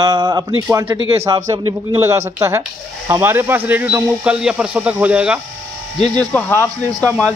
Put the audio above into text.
अपनी क्वांटिटी के हिसाब से अपनी बुकिंग लगा सकता है। हमारे पास ready to move कल या परसों तक हो जाएगा। जिस जिसको हाफ स्लीव्स का माल।